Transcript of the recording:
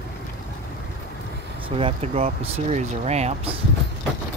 So we have to go up a series of ramps.